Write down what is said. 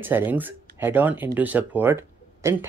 Settings, head on into support, then